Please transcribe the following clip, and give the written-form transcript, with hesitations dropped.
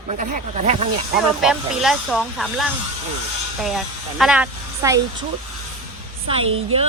มันกระแทกก็กระแทกทั้งเนี้ยเพราะมัน พี่ปอมแปมปีละสองสามลัง อืม แตกขนาดใส่ชุดใส่เยอะ